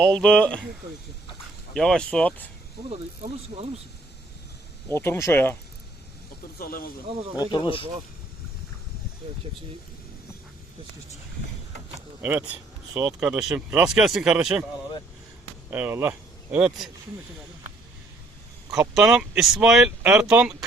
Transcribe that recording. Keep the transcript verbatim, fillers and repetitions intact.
Aldı. Yavaş Suat. O kadar da alırsın, alır mısın? Oturmuş o ya. Oturursa alamaz ben. Al o zaman. Oturmuş. Al. Evet, kepçeyi es geçtik. Evet. Suat kardeşim. Rast gelsin kardeşim. Sağ ol abi. Eyvallah. Evet. Kaptanım İsmail Ertan.